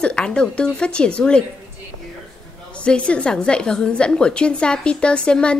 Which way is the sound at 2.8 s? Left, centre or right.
Left.